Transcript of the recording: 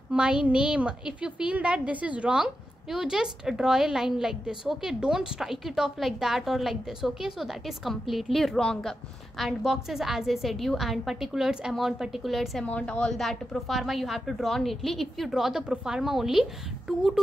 My name. If you feel that this is wrong, you just draw a line like this. Okay, don't strike it off like that or like this. Okay, so that is completely wrong. And boxes, as I said you, and particulars amount, all that proforma you have to draw neatly. If you draw the proforma only 2 to